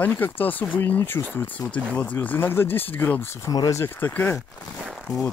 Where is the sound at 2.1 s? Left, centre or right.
Left.